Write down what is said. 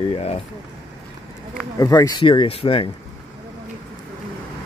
A very serious thing.